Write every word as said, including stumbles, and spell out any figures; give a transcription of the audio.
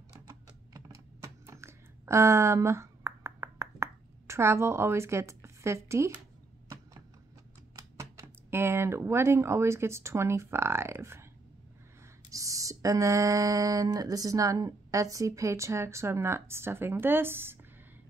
Um, travel always gets fifty. And wedding always gets twenty-five. And then this is not an Etsy paycheck, so I'm not stuffing this.